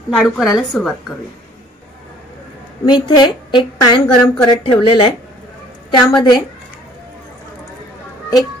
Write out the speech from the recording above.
लाडू करायला सुरुवात करूया. मी इथे एक पॅन गरम करत ठेवलेला आहे, त्यामध्ये एक